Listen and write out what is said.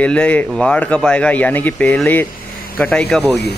पहले वाड़ कब आएगा, यानी कि पहले कटाई कब होगी।